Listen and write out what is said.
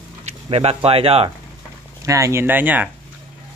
Để bác quay cho. Này, nhìn đây nhá.